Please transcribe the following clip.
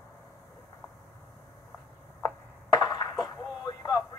Oh, you about